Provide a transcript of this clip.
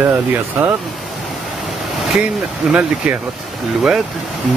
اليسار كاين الماء اللي كيهبط للواد.